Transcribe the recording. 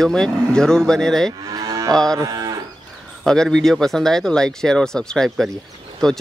में ज़रूर बने रहे और अगर वीडियो पसंद आए तो लाइक, शेयर और सब्सक्राइब करिए। तो।